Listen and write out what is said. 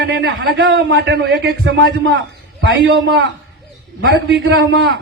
અને એને હળગાવવા માટેનો એક એક સમાજમાં, ભાઈઓમાં, વર્ગ વિગ્રહમાં.